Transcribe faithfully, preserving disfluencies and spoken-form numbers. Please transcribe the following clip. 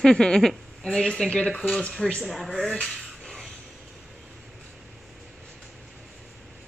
And they just think you're the coolest person ever.